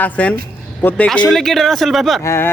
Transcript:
আছেন প্রত্যেকে। আসলে কি এটা রাসেল ভাইপার? হ্যাঁ।